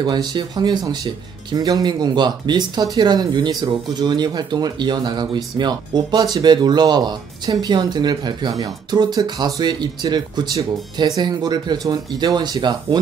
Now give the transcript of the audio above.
재관씨, 황윤성씨, 김경민 군과 미스터티라는 유닛으로 꾸준히 활동을 이어나가고 있으며 오빠 집에 놀러와와 챔피언 등을 발표하며 트로트 가수의 입지를 굳히고 대세 행보를 펼쳐온 이대원 씨가